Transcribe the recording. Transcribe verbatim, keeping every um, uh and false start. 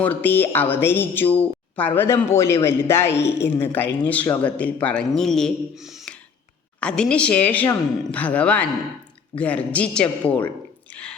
മൂർത്തി അവതരിച്ചു, പർവ്വതം പോലെ വലുതായി എന്ന് കഴിഞ്ഞ ശ്ലോകത്തിൽ പറഞ്ഞില്ലേ? അതിനുശേഷം ഭഗവാൻ ഗർജിച്ചപ്പോൾ.